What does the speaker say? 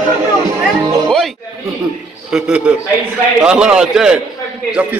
Oi! Olha lá, até. Já fiz.